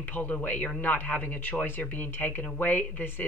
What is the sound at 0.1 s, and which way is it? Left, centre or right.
Speech, left.